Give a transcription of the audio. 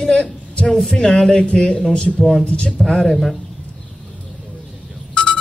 C'è un finale che non si può anticipare, ma.